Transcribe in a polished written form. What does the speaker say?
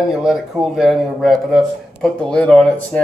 You let it cool down, you wrap it up, put the lid on it, snap.